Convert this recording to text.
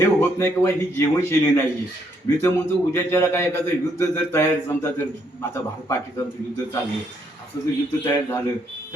हे होत नाही किंवा ही जीवनशैली नाही आहे. मी तर म्हणतो उद्याच्याला काय एखादं युद्ध जर तयार, समजा जर आता भारत पाकिस्तानचं युद्ध चाललं, असं जर युद्ध तयार झालं.